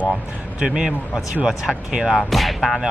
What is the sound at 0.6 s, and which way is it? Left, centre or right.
A man's voice, centre.